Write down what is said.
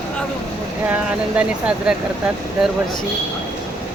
मोठ्या आनंदाने साजरा करतात दरवर्षी.